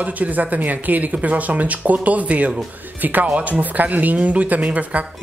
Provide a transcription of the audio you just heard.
Pode utilizar também aquele que o pessoal chama de cotovelo. Fica ótimo, fica lindo e também vai ficar